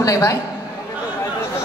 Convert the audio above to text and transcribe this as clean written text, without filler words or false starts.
खावलायबाय।